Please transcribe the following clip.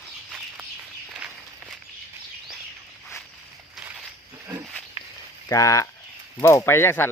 กะเว้าไปจังซั่น